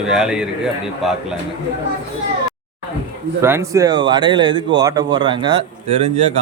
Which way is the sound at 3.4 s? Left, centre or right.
Centre.